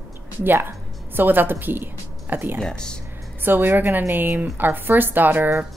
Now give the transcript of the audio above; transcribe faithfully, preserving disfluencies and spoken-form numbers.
Yeah. So without the P at the end. Yes. So we were gonna name our first daughter.